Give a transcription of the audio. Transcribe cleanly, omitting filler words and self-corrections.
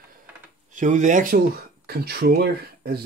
So the actual controller is